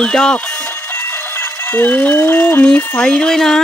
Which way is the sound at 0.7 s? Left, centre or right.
Left.